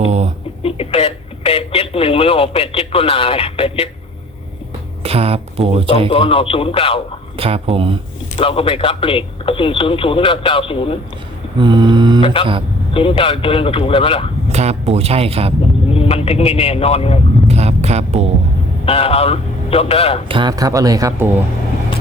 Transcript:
8 871มันก็ออก87ตัวหนา87 ครับปู่ สอง ใช่ครับ ตัวหนอก09 ครับผม เราก็ไปกลับเลขซื้อ00ก็90 อืม นะครับ 09ตัวนึงก็ถูกเลยไหมล่ะ ครับปู่ใช่ครับ มันถึงไม่แน่นอนไง ครับครับปู่ เอาจบเด้อ ครับครับเอาเลยครับปู่